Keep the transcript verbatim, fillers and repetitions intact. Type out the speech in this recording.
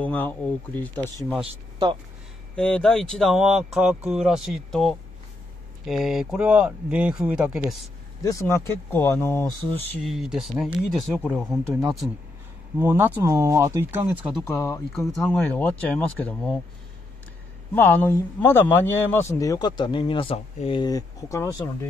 画をお送りいたしました。えー、だいいちだんはカークーラシート、えー、これは冷風だけです。ですが結構あの涼しいですね。いいですよ、これは本当に夏に。もう夏もあといっかげつかどっかいっかげつはんぐらいで終わっちゃいますけども、まああのまだ間に合いますんで、よかったらね、皆さん、えー、他の人の